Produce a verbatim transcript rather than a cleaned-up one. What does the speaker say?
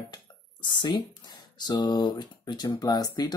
C. So which, which implies theta.